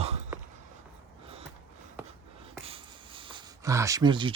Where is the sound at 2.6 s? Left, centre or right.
Centre.